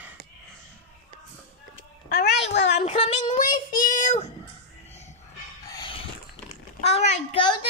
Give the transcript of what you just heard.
All right, well, I'm coming with you. All right, go to